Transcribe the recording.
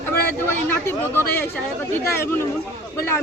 এবার ওই নাতি দৌড়ে এসে দিদা এমন এমন বলে।